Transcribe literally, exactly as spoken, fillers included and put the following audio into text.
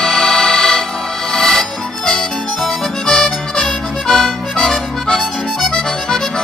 (no speech)